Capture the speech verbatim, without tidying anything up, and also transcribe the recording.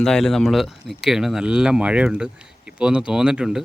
എന്തായാലും നമ്മൾ നിൽക്കുകയാണ്. നല്ല മഴയുണ്ട്, ഇപ്പോൾ ഒന്ന് തോന്നിയിട്ടുണ്ട്.